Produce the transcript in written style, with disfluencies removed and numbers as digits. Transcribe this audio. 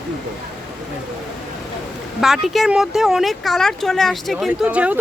বাটিকের মধ্যে অনেক কালার চলে আসছে কিন্তু, যেহেতু।